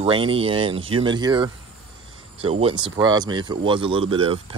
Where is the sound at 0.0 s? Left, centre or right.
Centre.